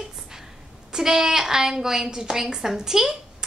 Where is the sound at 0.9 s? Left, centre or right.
Centre.